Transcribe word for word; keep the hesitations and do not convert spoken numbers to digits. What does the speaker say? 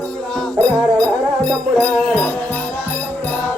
రారా రారా తమ్ముడా.